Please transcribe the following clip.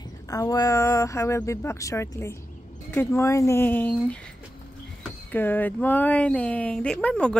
I will be back shortly. Good morning. Good morning. Di man mo.